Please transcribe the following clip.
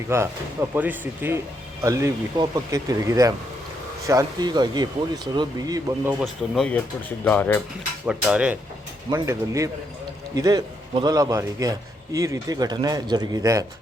ಈಗ ಪರಿಸ್ಥಿತಿ ಅಲ್ಲಿ ವಿಕೋಪಕ್ಕೆ ತಿರುಗಿದೆ. ಶಾಂತಿಗಾಗಿ ಪೊಲೀಸರು ಬಿಗಿ ಬಂದೋಬಸ್ತನ್ನು ಏರ್ಪಡಿಸಿದ್ದಾರೆ. ಒಟ್ಟಾರೆ ಮಂಡ್ಯದಲ್ಲಿ ಇದೇ ಮೊದಲ ಬಾರಿಗೆ ಈ ರೀತಿ ಘಟನೆ ಜರುಗಿದೆ.